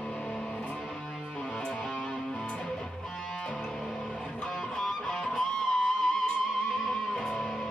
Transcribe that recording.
(no speech)